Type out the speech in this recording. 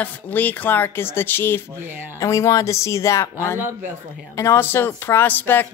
Lee Clark is the chief. Yeah. And we wanted to see that one. I love Bethlehem. And also Prospect.